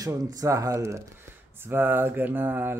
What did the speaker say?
צה"ל, צבא ההגנה.